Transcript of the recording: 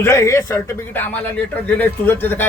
तुझं हे सर्टिफिकेट आम्हाला लेटर दिलंय तुझं त्याचं काय?